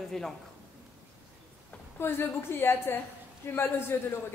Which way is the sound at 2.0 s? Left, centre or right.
Left.